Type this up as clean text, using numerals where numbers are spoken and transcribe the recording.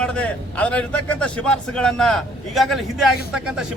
ಮಾಡದೆ ಅದರಲ್ಲಿರ್ತಕ್ಕಂಥ ಶಿಫಾರಸುಗಳನ್ನ, ಈಗಾಗಲೇ ಹಿಂದೆ ಆಗಿರ್ತಕ್ಕಂಥ.